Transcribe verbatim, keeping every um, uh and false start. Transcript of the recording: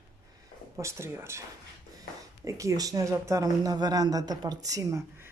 Posterior. Aqui os senhores optaram na varanda da parte de cima.